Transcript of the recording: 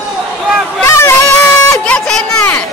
Go, Liam! Get in there!